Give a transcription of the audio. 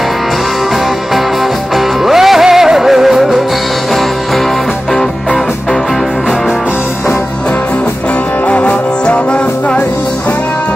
A hot summer night.